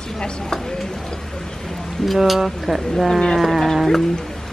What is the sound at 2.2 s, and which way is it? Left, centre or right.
Speech, centre.